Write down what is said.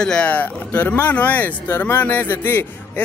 Tu hermano es, tu hermana es de ti.